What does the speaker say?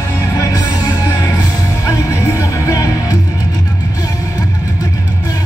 Way crazier things. I think that he coming back. He said that then I'll be back. I got this thing in the back.